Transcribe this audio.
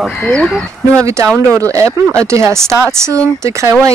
At bruge den. Nu har vi downloadet appen, og det her er startsiden. Det kræver